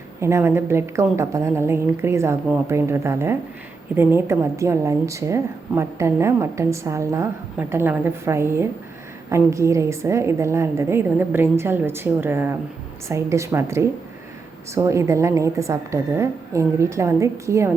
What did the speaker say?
ஏன்னா வந்து blood count அப்போ தான் நல்லா இன்க்ரீஸ் ஆகும் அப்படின்றதால. இது நேற்று மதியம் லஞ்சு, மட்டன் சால்னா, மட்டனில் வந்து fry and key rice இதெல்லாம் இருந்தது. இது வந்து பிரிஞ்சால் வச்சு ஒரு சைட் டிஷ் மாதிரி. ஸோ இதெல்லாம் நேற்று சாப்பிட்டது. எங்கள் வீட்டில் வந்து கீரை வந்து.